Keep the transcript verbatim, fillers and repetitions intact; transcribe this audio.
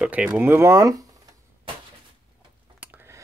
Okay, we'll move on.